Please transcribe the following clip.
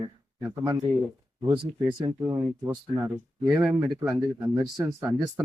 ఎంతమంది రోజు పేషెంట్ చూస్తున్నారు, ఏమేమి మెడికల్ మెడిసిన్స్ అందిస్తున్నారు.